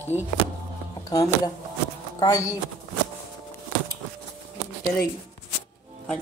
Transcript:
Aqui a câmera. Caiu. Peraí.